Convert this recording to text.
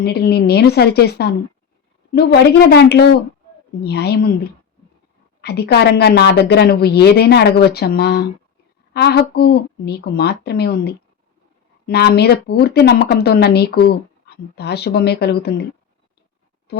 అన్నిటిని నేను సరిచేస్తాను. నువ్వు అడిగిన దాంట్లో న్యాయముంది. అధికారంగా నా దగ్గర నువ్వు ఏదైనా అడగవచ్చమ్మా. ఆ హక్కు నీకు మాత్రమే ఉంది. నా మీద పూర్తి నమ్మకంతో ఉన్న నీకు అంతా శుభమే కలుగుతుంది.